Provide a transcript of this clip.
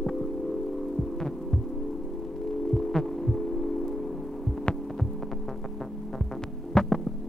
(no speech)